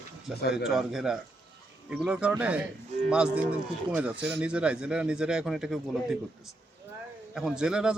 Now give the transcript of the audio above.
চর ঘেরা, এগুলোর কারণে মাছ দিন দিন খুব কমে যাচ্ছে। এরা নিজেরাই, জেলেরা নিজেরাই এখন এটাকে উপলব্ধি করতেছে। এখন জেলেরা।